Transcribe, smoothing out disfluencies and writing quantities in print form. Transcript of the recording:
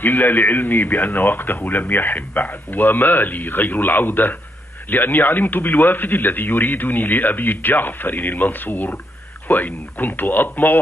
إلا لعلمي بأن وقته لم يحن بعد. وما لي غير العودة، لأني علمت بالوافد الذي يريدني لأبي جعفر المنصور، وإن كنت أطمع.